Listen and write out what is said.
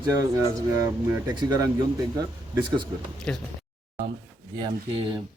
टॅक्सीकारांक घेवन तांकां डिस्कस करता. जे आमचे.